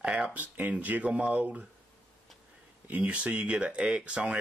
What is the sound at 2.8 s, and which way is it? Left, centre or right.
Speech, right.